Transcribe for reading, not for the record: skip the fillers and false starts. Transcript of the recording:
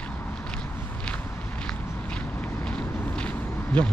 Ja.